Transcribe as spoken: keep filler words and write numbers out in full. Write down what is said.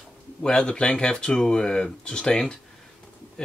Where the plank have to, uh, to stand.